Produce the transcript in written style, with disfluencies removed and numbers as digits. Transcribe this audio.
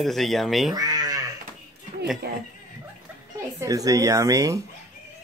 Is it yummy? Here you go. Is it yummy?